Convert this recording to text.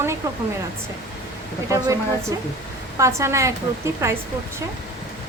অনেক রকমের আছে। এটা ওয়েট আছে 5 আনা 1 রত্তি, প্রাইস পড়ছে।